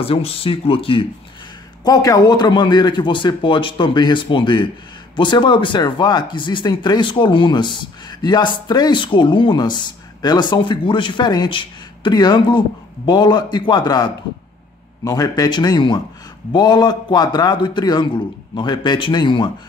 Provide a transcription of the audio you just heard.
Fazer um ciclo aqui. Qual que é a outra maneira que você pode também responder? Você vai observar que existem três colunas. E as três colunas, elas são figuras diferentes. Triângulo, bola e quadrado. Não repete nenhuma. Bola, quadrado e triângulo. Não repete nenhuma.